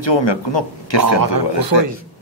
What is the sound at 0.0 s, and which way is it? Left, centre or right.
Speech, left.